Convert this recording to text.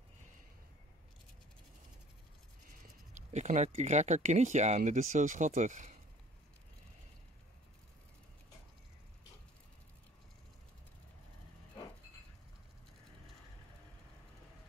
Ik raak haar kinnetje aan. Dit is zo schattig.